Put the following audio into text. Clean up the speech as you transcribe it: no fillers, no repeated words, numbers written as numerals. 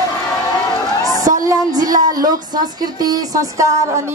सल्यान जिल्ला लोक संस्कृति संस्कार अनि।